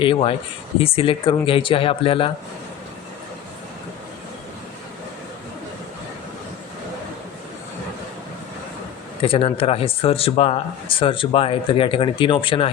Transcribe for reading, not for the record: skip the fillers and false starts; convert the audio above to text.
AY ही select करून घ्यायची आहे आपल्याला. त्याच्यानंतर आहे सर्च बाय, तर या ठिकाणी तीन ऑप्शन आहे.